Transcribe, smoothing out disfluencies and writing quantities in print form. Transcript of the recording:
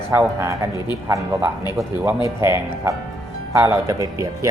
เช่าหากันอยู่ที่1,000กว่าบาทนี่ก็ถือว่าไม่แพงนะครับ ถ้าเราจะไปเปรียบเทียบ